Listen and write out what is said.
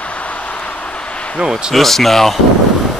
No, it's not. This now.